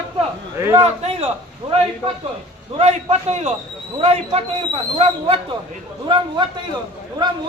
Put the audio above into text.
10, 115, 120, 125, 125 ರೂಪಾಯಿ, 130, 135, 130.